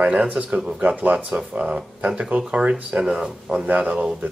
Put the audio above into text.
Finances, because we've got lots of Pentacle cards, and on that a little bit.